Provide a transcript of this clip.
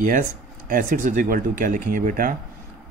Yes, assets is equal to क्या लिखेंगे बेटा?